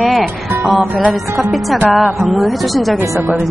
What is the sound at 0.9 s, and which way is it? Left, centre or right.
Speech, centre.